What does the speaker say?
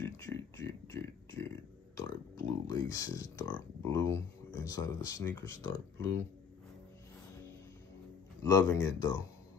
Dark blue laces, dark blue. Inside of the sneakers, dark blue. Loving it though.